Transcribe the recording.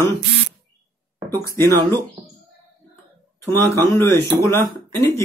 འདུག་འདི་ནང་བླུགས། ཐུར་མ་གང་བླུགས་པའི་གཞུག་གུ་ལ་ཨ་ནི་འདི།